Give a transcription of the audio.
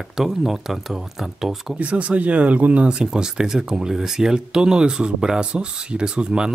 No tanto tan tosco. Quizás haya algunas inconsistencias, como les decía, el tono de sus brazos y de sus manos.